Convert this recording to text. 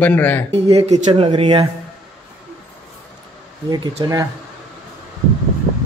बन रहा है। ये किचन लग रही है, ये किचन है।